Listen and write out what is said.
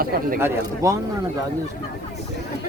అది ఎంత బాగుంది అన్న గాజు.